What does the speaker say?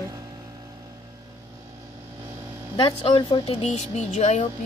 That's all for today's video. I hope